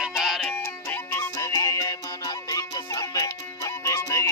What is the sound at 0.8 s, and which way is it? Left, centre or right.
Music, left.